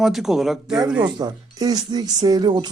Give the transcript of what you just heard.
Otomatik olarak değerli dostlar, S-Link SL30.